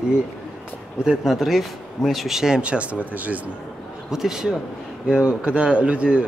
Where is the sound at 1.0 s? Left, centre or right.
Centre; by 3.3 s right.